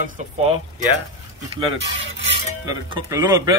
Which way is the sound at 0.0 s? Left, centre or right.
Right.